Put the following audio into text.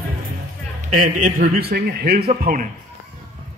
And introducing his opponent.